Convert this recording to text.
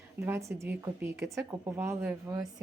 22 копійки. Це купували в